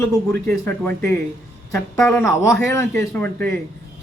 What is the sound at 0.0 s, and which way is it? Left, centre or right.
A man's voice, centre.